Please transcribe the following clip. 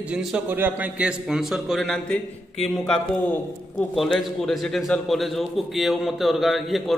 ଜିନିଷ କରିବା ପାଇଁ କିଏ ସ୍ପନ୍ସର କରିନାହାନ୍ତି କି ମୁଁ କାହାକୁ କଲେଜକୁ, ରେସିଡେନ୍ସିଆଲ କଲେଜ ହଉ କି କିଏ ହଉ, ମୋତେ ଇଏ।